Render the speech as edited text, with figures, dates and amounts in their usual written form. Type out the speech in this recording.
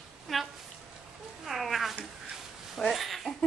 Nope. What?